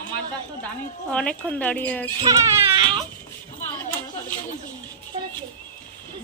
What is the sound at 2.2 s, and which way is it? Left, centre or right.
Baby cry, centre.